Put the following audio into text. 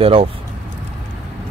That off.